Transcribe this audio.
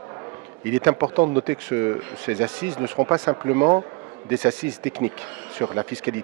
Il est important de noter que ces assises ne seront pas simplement des assises techniques sur la fiscalité.